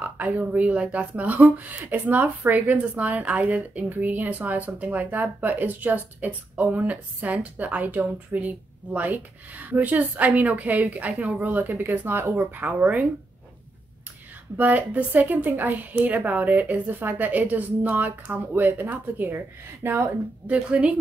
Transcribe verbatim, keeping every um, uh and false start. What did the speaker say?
I don't really like that smell. It's not fragrance, it's not an added ingredient, it's not something like that, but it's just its own scent that I don't really like, which is, I mean, okay, I can overlook it because it's not overpowering. But the second thing I hate about it is the fact that it does not come with an applicator. Now, the Clinique